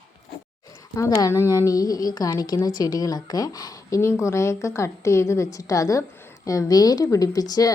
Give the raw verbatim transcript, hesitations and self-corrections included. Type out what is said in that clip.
അതാണ് ഞാൻ ഈ കാണിക്കുന്ന ചെടികളൊക്കെ. ഇനിയും കുറേയൊക്കെ കട്ട് ചെയ്ത് വെച്ചിട്ട് അത് വേര് പിടിപ്പിച്ച്.